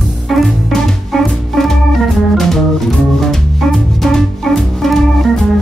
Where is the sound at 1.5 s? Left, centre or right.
Centre.